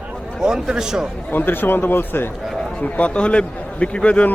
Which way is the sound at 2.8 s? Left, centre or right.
Left.